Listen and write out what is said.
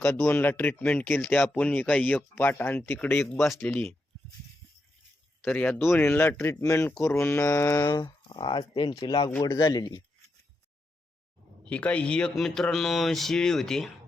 का दोनला ट्रीटमेंट केली ते आपण. ही काय एक पाट आणि तिकडे एक बसलेली. तर या दोन्हीला ट्रीटमेंट करून आज त्यांची लागवड झालेली. ही काय ही एक मित्रांनो शिळी होती.